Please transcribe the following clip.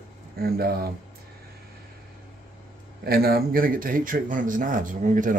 And I'm gonna get to heat treat one of his knives. We're gonna get that